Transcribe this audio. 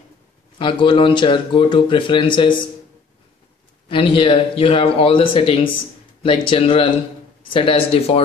Our GoLauncher, go to preferences, and here you have all the settings like general, set as default.